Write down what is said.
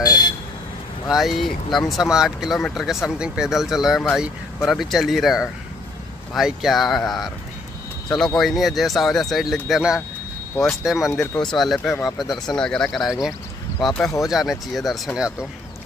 भाई। Lump sum 8 kilometre के something पैदल चल रहे हैं भाई, और अभी चल ही रहे हैं भाई। क्या यार, चलो कोई नहीं है, जय सांवरिया साइड लिख देना। पहुँचते हैं मंदिर पे, उस वाले पे, वहाँ पे दर्शन वगैरह कराएंगे। वहाँ पे हो जाने चाहिए दर्शन या तो।